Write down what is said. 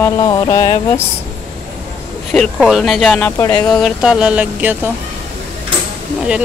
वाला हो रहा है बस, फिर खोलने जाना पड़ेगा अगर ताला लग गया तो। मुझे।